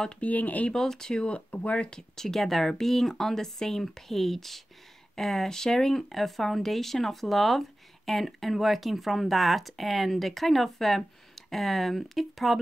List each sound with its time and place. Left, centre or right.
0.2 s speech: left
0.7 s speech: centre
1.2 s speech: left
1.9 s speech: centre